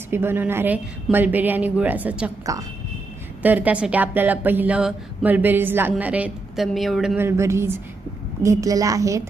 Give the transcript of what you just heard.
Recipe बनवणार आहे mulberry आणि गुळाचा चक्का. तर त्यासाठी आपल्याला पहिलं मलबेरीज लागणार आहेत. तर मी एवढे मलबेरीज घेतलेले आहेत.